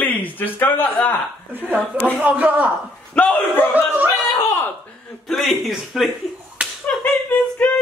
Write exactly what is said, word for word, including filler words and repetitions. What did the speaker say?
Please, just go like that. I've, I've got that. No, bro, that's very hard. Please, please. I hate this game.